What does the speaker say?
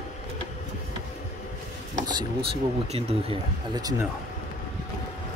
We'll see what we can do here. I'll let you know.